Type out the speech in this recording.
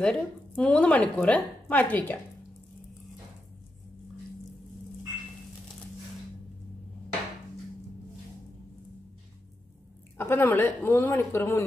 ഒരു 3 മണിക്കൂർ മാറ്റി വയ്ക്കാം. അപ്പം നമ്മൾ 3 മണിക്കൂർ മുന്നേ.